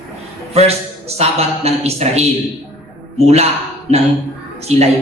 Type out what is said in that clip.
First Sabbath ng Israel mula nang sila'y